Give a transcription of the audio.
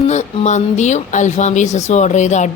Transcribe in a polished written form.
മന്തിയും അൽഫാം പീസസും ഓർഡർ ചെയ്ത്.